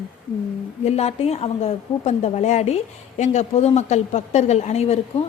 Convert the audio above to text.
எல்லாட்டையும் அவங்க பூப்பந்தை விளையாடி எங்கள் பொதுமக்கள் பக்தர்கள் அனைவருக்கும்.